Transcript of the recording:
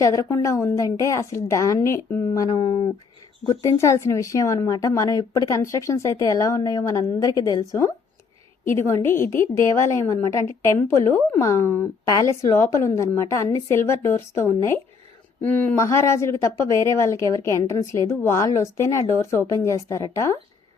చెదరకుండా ఉందంటే అసలు దాన్ని మనం గుర్తించాల్సిన విషయం అనమాట. మనం ఇప్పుడు కన్స్ట్రక్షన్స్ అయితే ఎలా ఉన్నాయో మనందరికీ తెలుసు. ఇదిగోండి, ఇది దేవాలయం అనమాట. అంటే టెంపుల్ మా ప్యాలెస్ లోపల ఉందన్నమాట. అన్ని సిల్వర్ డోర్స్తో ఉన్నాయి. మహారాజులకు తప్ప వేరే వాళ్ళకి ఎవరికి ఎంట్రన్స్ లేదు. వాళ్ళు వస్తేనే ఆ డోర్స్ ఓపెన్ చేస్తారట.